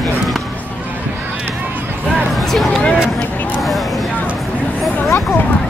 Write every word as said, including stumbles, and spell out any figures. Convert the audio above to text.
Two more. There's a record.